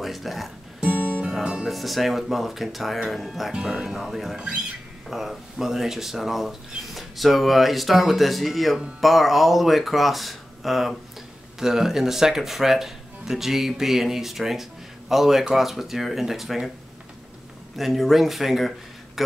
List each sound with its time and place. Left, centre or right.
0.0 s speech: centre
0.8 s music: right
1.3 s speech: centre
1.7 s speech: centre
3.5 s speech: centre
17.7 s speech: centre